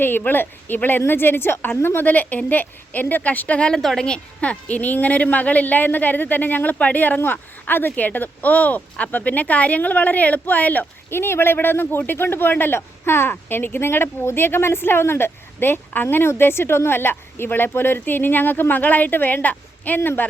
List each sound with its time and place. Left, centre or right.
0.0 s a woman's voice: left
3.8 s a woman's voice: centre; by 10.8 s left
11.1 s a woman's voice: left